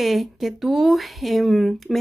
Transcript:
Que tú me